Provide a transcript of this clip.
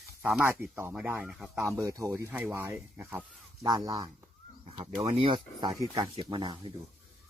สามารถติดต่อมาได้นะครับ ตามเบอร์โทรที่ให้ไว้นะครับ ด้านล่าง นะครับ เดี๋ยววันนี้มาสาธิตการเก็บมะนาวให้ดู